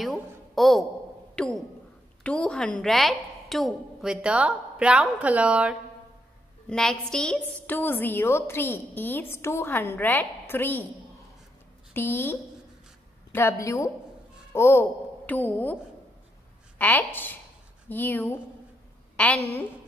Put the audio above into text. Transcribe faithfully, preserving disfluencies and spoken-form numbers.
O two, two hundred two with a brown color. Next is two zero three is two hundred three. T W O two H U N.